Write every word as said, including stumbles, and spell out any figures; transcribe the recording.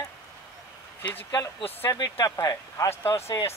Physical उससे भी tough है, खासतौर से।